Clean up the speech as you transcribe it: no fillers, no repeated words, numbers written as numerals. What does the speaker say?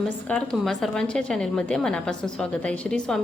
नमस्कार, तुम्हा सर्वांच्या चॅनेलमध्ये मनापासून स्वागत आहे. श्री स्वामी.